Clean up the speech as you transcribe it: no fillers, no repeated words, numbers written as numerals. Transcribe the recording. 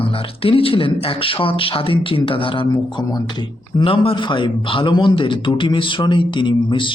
তিনি ছিলেন এক সৎ স্বাধীন চিন্তাধারার মুখ্যমন্ত্রী। নাম্বার 5, ভালো মন্দের দুটি মিশ্রণেই তিনি।